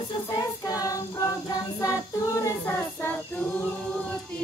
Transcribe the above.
Sukseskan program Satu Desa Satu.